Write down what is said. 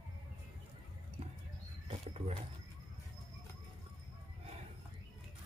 Nah, dapat dua.